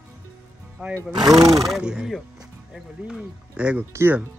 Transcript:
A égua ali, a égua ali, ó. Égua ali. Égua aqui, ó.